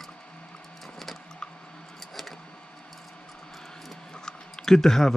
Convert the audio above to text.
Good to have